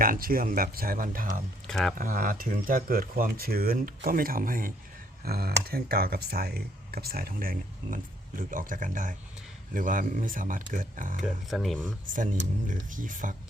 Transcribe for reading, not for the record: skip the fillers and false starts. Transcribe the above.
การเชื่อมแบบใช้ one time ครับ ถึงจะเกิดความชื้นก็ไม่ทำให้แท่งกาวกับสายทองแดงเนี่ยมันหลุดออกจากกันได้ หรือว่าไม่สามารถเกิด เกิดสนิม สนิมหรือขี้ฟัก